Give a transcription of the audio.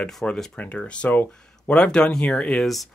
For this printer. So what I've done here is